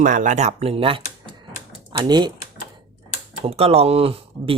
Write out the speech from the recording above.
มาระดับหนึ่งนะ อันนี้ ผมก็ลองบี